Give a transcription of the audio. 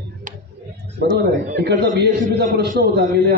बरोबर आहे. इकडचा BSCPचा प्रश्न होता गेले.